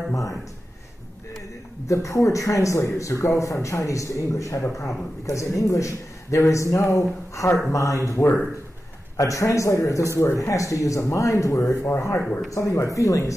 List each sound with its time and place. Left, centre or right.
0.1 s a man's voice: left
1.9 s a man's voice: left
9.1 s a man's voice: left
12.2 s speech: centre
12.4 s a man's voice: left